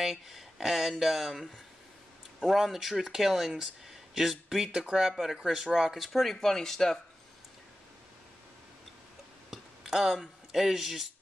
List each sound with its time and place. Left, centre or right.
0.0 s speech: centre
2.4 s speech: centre
5.1 s speech: centre
5.9 s speech: centre
9.5 s a sound: centre
10.5 s speech: centre